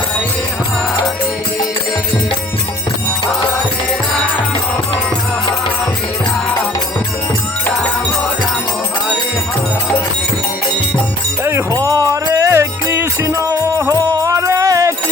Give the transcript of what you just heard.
এই Hare Krishna Hare.